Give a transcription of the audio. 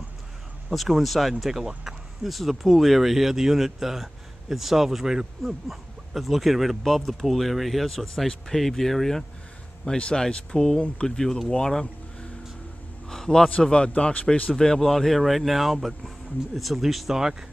Let's go inside and take a look. This is the pool area here. The unit itself is located right above the pool area here, so it's a nice paved area, nice sized pool, good view of the water. Lots of dock space available out here right now, but it's at least dark.